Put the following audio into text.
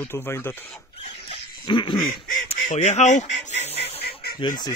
Tu Wendot pojechał, więc.